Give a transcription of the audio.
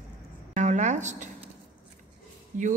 Now last,